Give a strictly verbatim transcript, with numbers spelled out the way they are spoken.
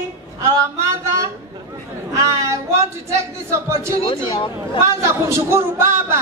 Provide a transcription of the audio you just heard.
Our mother, I want to take this opportunity kwanza kumshukuru baba.